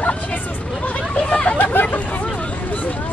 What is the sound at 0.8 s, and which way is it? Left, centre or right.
Hubbub, left.